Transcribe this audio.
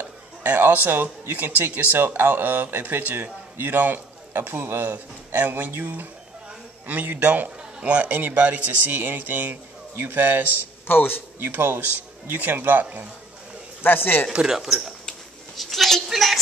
And also, you can take yourself out of a picture you don't approve of. And when you don't want anybody to see anything you post, you can block them. That's it. Put it up, put it up. Straight flex.